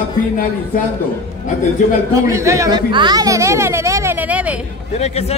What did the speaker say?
Finalizando. Atención al público. Está finalizando. Ah, le debe, le debe, le debe. Tiene que ser.